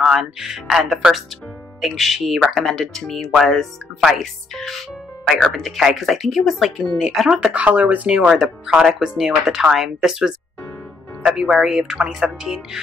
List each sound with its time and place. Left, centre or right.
0.0 s speech: centre
8.2 s speech: centre